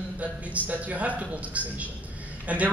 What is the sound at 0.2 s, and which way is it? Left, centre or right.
A man's voice, right.